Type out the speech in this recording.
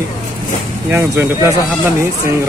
Yang Joyanta Palace o hapnani chwng.